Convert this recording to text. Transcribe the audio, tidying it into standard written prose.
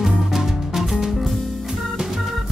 (no speech)